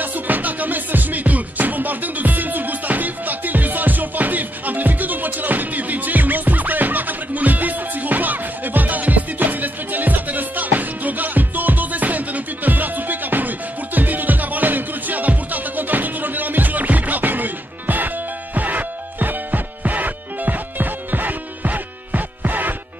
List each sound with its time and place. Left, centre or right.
0.0 s music: right